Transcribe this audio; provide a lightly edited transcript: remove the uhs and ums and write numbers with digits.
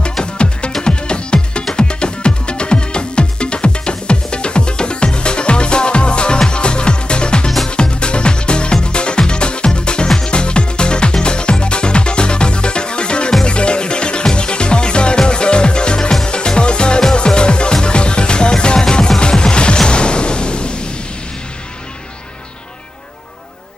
Azar azar.